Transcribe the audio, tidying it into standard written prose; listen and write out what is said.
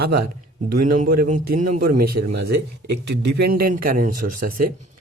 আবার 2 নম্বর এবং 3 নম্বর মেশের মাঝে একটি dependent current source আছে।